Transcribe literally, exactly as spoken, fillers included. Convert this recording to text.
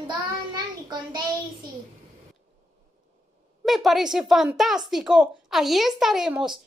Donald y con Daisy. Me parece fantástico. Ahí estaremos.